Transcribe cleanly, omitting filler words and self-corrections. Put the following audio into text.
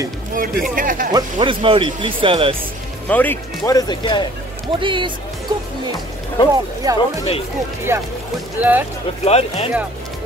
Modi. What is Modi? Please tell us. Modi, what is it? Yeah. Modi is cooked meat. Cooked meat. Cooked, yeah. With blood. With blood and? Yeah.